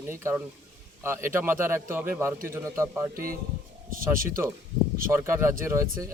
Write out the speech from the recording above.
নেই, কারণ এটা মাথায় রাখতে হবে, ভারতীয় জনতা পার্টি শাসিত সরকার রাজ্যে রয়েছে।